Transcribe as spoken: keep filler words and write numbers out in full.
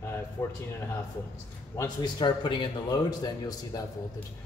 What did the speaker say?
uh, fourteen and a half volts. Once we start putting in the loads, then you'll see that voltage.